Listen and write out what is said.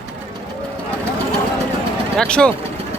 100।